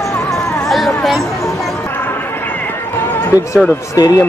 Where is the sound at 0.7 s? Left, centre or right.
Centre.